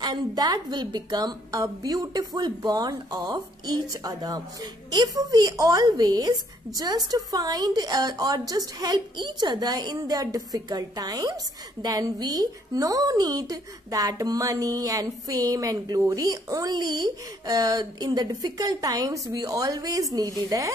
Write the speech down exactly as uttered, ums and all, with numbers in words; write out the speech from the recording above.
And that will become a beautiful bond of each other. If we always just find uh, or just help each other in their difficult times, then we no need that money and fame and glory. Only uh, in the difficult times we always needed a